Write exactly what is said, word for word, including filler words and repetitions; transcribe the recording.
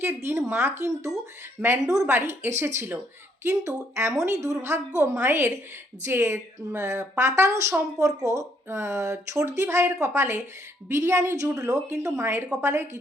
দিন মা কিন্তু ম্যান্ডুর বাড়ি এসেছিল, কিন্তু এমনই দুর্ভাগ্য মায়ের যে পাতানো সম্পর্ক, ছোটদি ভাইয়ের কপালে বিরিয়ানি জুটলো, কিন্তু মায়ের কপালে।